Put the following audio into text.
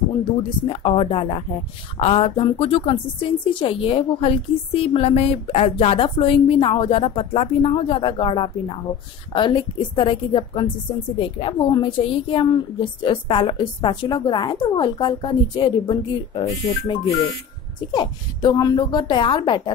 दूध इसमें और डाला है। हमको जो कंसिस्टेंसी चाहिए वो हल्की सी, मतलब में ज़्यादा फ्लोइंग भी ना हो, ज़्यादा पतला भी ना हो, ज़्यादा गाढ़ा भी ना हो। लाइक इस तरह की जब कंसिस्टेंसी देख रहे हैं वो हमें चाहिए कि हम स्पैचुला गिराएँ तो वो हल्का हल्का नीचे रिबन की शेप में गिरे, ठीक है। तो हम लोग का तैयार बैटर।